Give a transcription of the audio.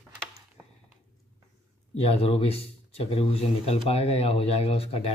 या ध्रुव इस चक्रव्यूह से निकल पाएगा या हो जाएगा उसका।